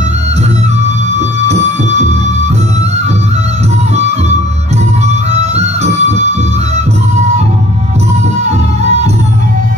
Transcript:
(no speech)